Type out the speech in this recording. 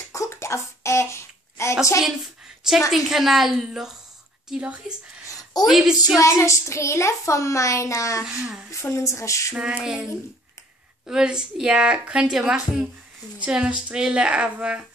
Guckt auf Auf jeden Fall. Checkt den Kanal Loch. Die Lochis. Und Joanna Strehle von unserer Schulkollegin. Nein. Würde ich, ja, könnt ihr machen. Joanna Strehle, aber.